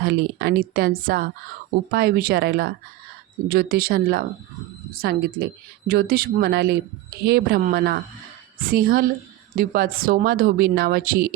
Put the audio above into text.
झाली आणि त्यांचा उपाय विचारायला ज्योतिषांना सांगितले. ज्योतिष म्हणाले, हे ब्राह्मणा, सिंहल द्वीपात सोमा धोबी नावाची.